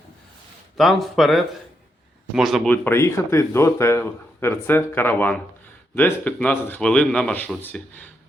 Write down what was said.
Там вперед можна буде проїхати до ТРЦ Караван. Десь 15 хвилин на маршрутці.